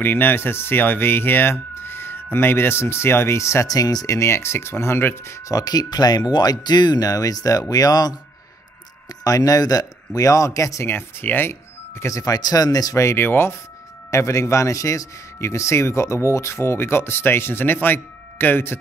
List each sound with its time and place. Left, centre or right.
0.0 s speech: left
3.6 s speech: left
5.5 s speech: left
9.2 s speech: left
10.9 s speech: left
13.0 s speech: left
14.1 s speech: left